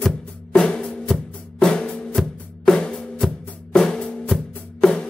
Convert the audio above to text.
(no speech)